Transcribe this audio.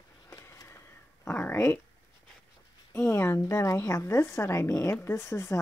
All right. And then I have this that I made. This is